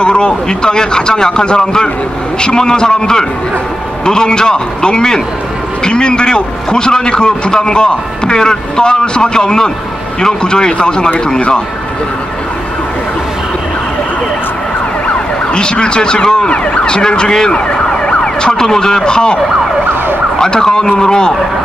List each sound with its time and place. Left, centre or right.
0.0 s a man's voice: left
15.5 s a man's voice: left
16.7 s ambulance: left
20.3 s speech: centre